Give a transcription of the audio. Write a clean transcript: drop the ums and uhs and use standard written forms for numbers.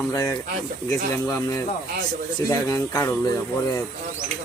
আমরা গেছিলাম গো আপনার চিটাগাং কারল লইয়া, পরে।